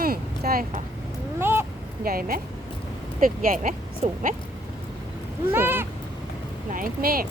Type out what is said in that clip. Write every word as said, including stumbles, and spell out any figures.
ใช่ค่ะ แม่ ใหญ่ไหม ตึกใหญ่ไหม สูงไหม แม่ สูง ไหนเมฆ